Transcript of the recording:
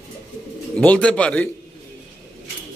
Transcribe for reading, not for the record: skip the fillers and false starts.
বলতে পারি।